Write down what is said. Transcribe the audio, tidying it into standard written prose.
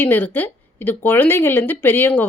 இருக்குது. இது குழந்தைங்கள்லேருந்து பெரியவங்க.